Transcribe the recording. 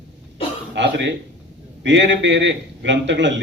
ಆದರೆ ಬೇರೆ ಬೇರೆ ಗ್ರಂಥಗಳಲ್ಲಿ.